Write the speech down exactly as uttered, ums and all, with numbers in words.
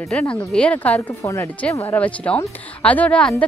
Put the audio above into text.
நாங்கள் வேறு காருக்கு ஃபோன் அடித்து வர வச்சிட்டோம். அதோட அந்த